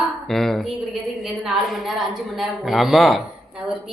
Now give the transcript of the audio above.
Tea குடிக்கிறது இங்கேருந்து 4 மணி நேரம் 5 மணி நேரம் போய் ஆமாம். நான் ஒரு டீ.